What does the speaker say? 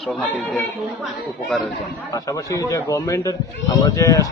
শরণার্থীদের উপকারের জন্য। পাশাপাশি যে গভর্নমেন্টের আমরা যে।